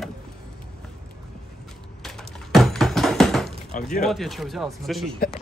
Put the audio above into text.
А где? Вот я что взял, смотри. Слышишь?